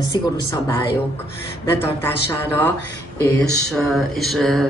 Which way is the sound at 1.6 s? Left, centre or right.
Centre.